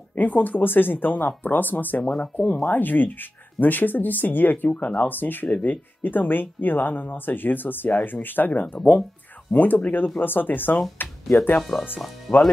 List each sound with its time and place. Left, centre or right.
0.1 s speech: left
2.0 s speech: centre
2.3 s speech: left
11.0 s music: left
11.7 s speech: centre